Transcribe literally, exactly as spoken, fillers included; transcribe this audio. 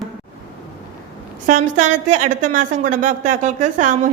സംസ്ഥാനത്ത് അടുത്ത മാസം ഗുണഭോക്താക്കൾക്ക് സാമൂഹിക.